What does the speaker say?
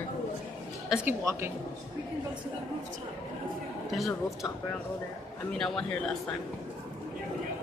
Let's keep walking. We can go to the rooftop. There's a rooftop where I'll go there. I mean, I went here last time.